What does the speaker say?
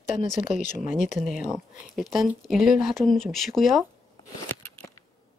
싶다는 생각이 좀 많이 드네요. 일단 일요일 하루는 좀 쉬고요.